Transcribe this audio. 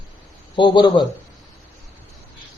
हो, बरोबर.